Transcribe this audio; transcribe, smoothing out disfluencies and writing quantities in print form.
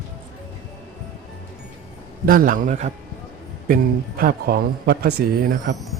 ด้านหลังนะครับ เป็นภาพของวัดพระศรีนะครับ